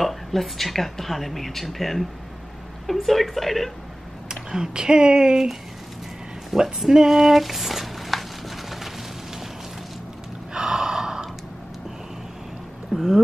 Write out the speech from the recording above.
Let's check out the Haunted Mansion pin. I'm so excited. Okay, what's next?